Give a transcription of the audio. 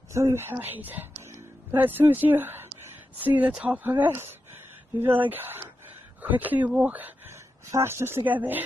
So I hate it. But as soon as you see the top of it, you like quickly walk fast just to get there.